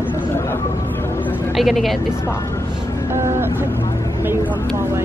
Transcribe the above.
Are you gonna get this far? Maybe one far away.